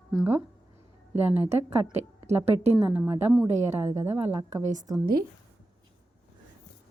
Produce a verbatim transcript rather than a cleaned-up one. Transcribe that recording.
ఇంకో ఇలానైతే కట్టే ఇట్లా పెట్టిందన్నమాట. మూడేయరాదు కదా, వాళ్ళ అక్క వేస్తుంది.